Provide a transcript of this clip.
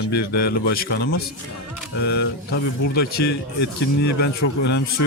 Bir değerli başkanımız. Tabii buradaki etkinliği ben çok önemsiyorum.